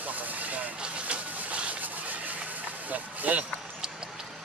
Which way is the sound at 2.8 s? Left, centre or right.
Right.